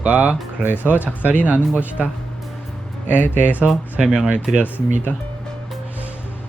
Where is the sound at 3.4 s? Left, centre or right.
Right.